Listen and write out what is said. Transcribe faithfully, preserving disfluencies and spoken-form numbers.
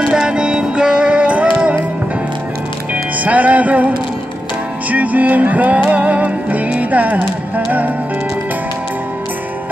다는 걸 살아도 죽은 겁니다.